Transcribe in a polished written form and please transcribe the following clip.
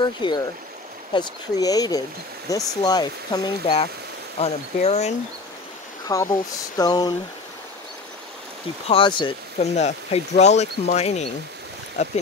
Here has created this life coming back on a barren cobblestone deposit from the hydraulic mining up in.